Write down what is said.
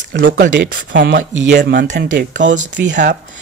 LocalDate from a year, month and day, because we have